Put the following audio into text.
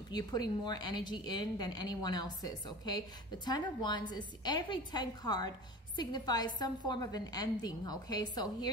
You're putting more energy in than anyone else is, okay? The Ten of Wands is, every 10 card signifies some form of an ending, okay? So here